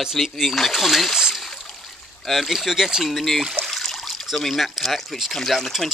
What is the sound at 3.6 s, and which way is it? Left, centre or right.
Trickle, right.